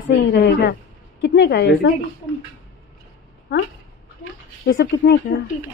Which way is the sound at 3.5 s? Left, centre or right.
Left.